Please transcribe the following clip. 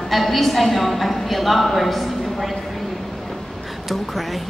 At least I know I could be a lot worse if it weren't for you. Don't cry.